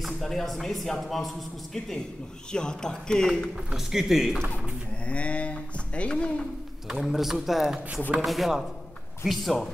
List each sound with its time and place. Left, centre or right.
0.0 s a man's voice: centre
3.7 s speech: centre
5.0 s speech: centre
6.9 s speech: centre